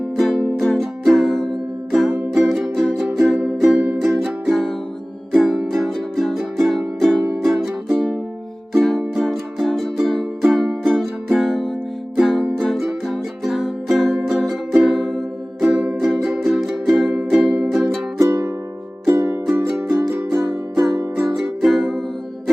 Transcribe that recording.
Down, down, up, down, down, down, up, down, up, down, down, down, up, down, down, down, up, down, up, down, down, down, up, down, down, up, down, up, down, down, down, up, down, down, up, down, up, down, down, down, up, down, down, up, down, down, up, down.